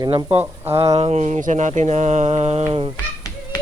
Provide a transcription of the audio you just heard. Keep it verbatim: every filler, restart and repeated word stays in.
Yun lang po ang isa natin na.